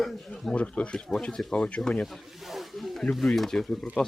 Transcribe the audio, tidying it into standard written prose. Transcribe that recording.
Може, хтось щось бачить цікаве, чого ні. Люблю я ці от викрутаси.